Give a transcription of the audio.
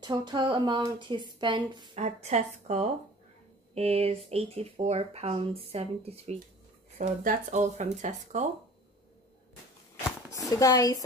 Total amount he spent at Tesco is £84.73. So that's all from Tesco. So guys,